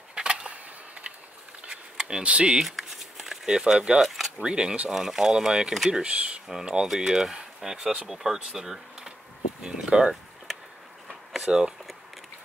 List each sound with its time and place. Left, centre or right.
0.1 s a sound: centre
1.7 s a sound: centre
2.6 s shuffling cards: centre
3.4 s speech: centre
4.9 s speech: centre; by 6.4 s right
6.4 s speech: centre
11.4 s speech: centre